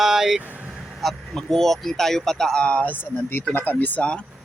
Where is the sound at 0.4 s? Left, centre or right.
Right.